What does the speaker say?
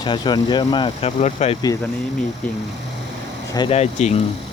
ชาชนเยอะมากครับ รถไฟฟรีตอนนี้มีจริง ใช้ได้จริง